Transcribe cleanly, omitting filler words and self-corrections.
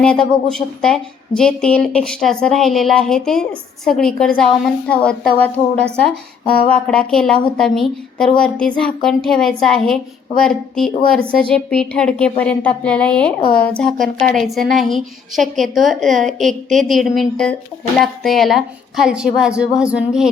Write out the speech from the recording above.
आणि आता बघू शकताय, जे तेल एक्स्ट्राचं राहिलेलं आहे ते सगळीकडे जावं म्हणून तवा थोडासा वाकडा केला होता मी. तर वरती झाकण ठेवायचं आहे. वरचं जे पीठ हडकेपर्यंत आपल्याला हे झाकण काढायचं नाही. शक्यतो 1 ते 1.5 मिनटं लागतं याला खालची बाजू भाजून घ्यायला.